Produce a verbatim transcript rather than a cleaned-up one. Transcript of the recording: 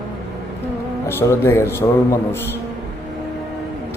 আসলে দেখেন, সরল মানুষ।